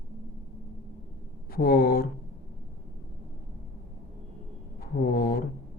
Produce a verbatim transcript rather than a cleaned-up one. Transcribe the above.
Four four.